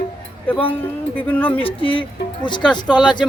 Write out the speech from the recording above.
এবং বিভিন্ন মিষ্টি ফুচকার স্টল আছে।